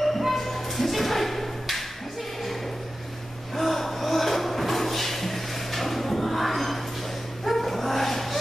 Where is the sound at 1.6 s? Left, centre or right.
Centre.